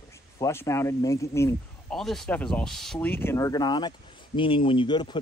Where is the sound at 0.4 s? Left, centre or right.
Centre.